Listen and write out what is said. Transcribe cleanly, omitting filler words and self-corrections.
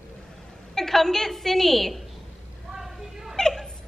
Come get Cinny.